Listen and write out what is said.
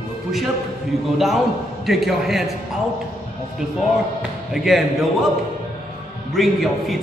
Push up, you go down, take your hands out of the floor. Again, go up, bring your feet.